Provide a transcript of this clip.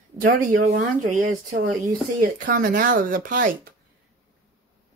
dirty your laundry is till you see it coming out of the pipe.